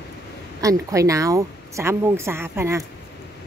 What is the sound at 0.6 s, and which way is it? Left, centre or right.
Speech, centre.